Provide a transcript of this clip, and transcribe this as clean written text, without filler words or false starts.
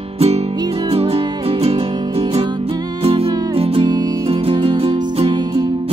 Either way, I'll never be the same.